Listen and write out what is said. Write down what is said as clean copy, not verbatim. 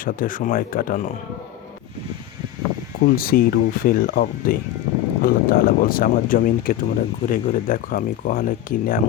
সাথে সময় কাটানো। কুল সিরু ফিল আরদি, আল্লাহ তাআলা বলছে আমার জমিনকে তোমরা ঘুরে ঘুরে দেখো, আমি কোহানে কি নিয়ামত।